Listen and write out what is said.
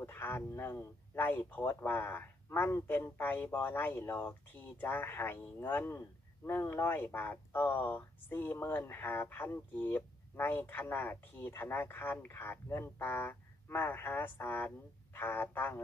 ທ່ານໜຶ່ງໄດ້ໂພສວ່າ ມັນເປັນໄປບໍ່ໄດ້ຫຼອກທີ່ຈະໃຫ້ເງິນ 100 ບາດຕໍ່ 45,000 ກີບ ໃນຂະນະທີ່ທະນາຄານຂາດເງິນຕາມະຫາສານ. ຖ້າຕັ້ງ